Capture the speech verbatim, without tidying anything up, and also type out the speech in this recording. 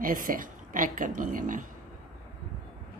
ऐसे पैक कर दूँगी मैं।